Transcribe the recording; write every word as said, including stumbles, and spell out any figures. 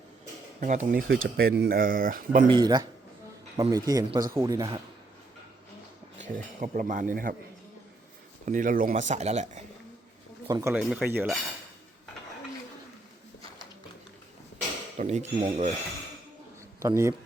แล้วก็ตรงนี้คือจะเป็นเอ่อบะหมี่นะ บะหมี่ที่เห็นเมื่อสักครู่นี้นะฮะ โอเคก็ประมาณนี้นะครับ ตอนนี้เราลงมาสายแล้วแหละ คนก็เลยไม่ค่อยเยอะละ ตอนนี้กี่โมงเลย ตอนนี้